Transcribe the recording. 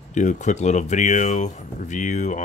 Do a quick little video review